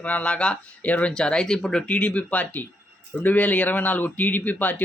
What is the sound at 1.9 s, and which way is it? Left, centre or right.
Speech, left.